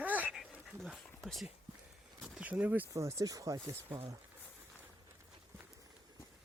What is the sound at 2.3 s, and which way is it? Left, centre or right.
Speech, centre.